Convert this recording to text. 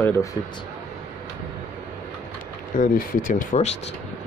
Side of it. Let it fit in first.